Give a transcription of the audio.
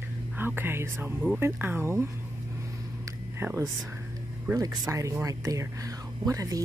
Okay, so moving on. That was really exciting right there. What are these?